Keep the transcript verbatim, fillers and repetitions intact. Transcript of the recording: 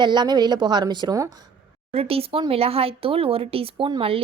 எல்லாமே வெளியில் போக ஆரம்பிச்சிரும். ஒரு டீஸ்பூன் மிளகாய்த்தூள், ஒரு டீஸ்பூன் மல்லி.